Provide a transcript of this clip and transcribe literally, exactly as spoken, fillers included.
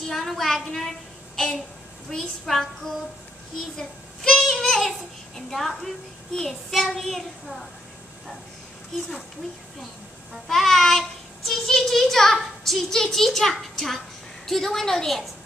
Gianna Wagner and Reese Rockhold. He's a famous. And Dalton, he is so beautiful. He's my boyfriend. Bye-bye. Chi chi chi cha, chi chi chi cha cha. To the window dance.